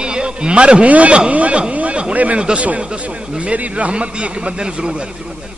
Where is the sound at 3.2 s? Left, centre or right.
Right.